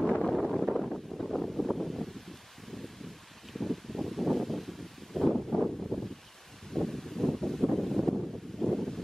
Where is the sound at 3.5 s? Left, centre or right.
Centre.